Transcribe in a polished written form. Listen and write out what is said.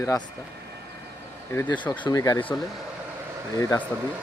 রাস্তা, এটা দিয়ে সবসময় গাড়ি চলে এই রাস্তা দিয়ে।